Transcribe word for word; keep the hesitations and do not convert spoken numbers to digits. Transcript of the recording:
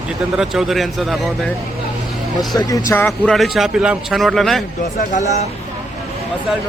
जितेंद्र चौधरी यांचा धाबा आहे. मस्त की चहा, कुऱ्हाडी चहा पिला, छान वाटलं नाही? डोसा खाला, मसाला.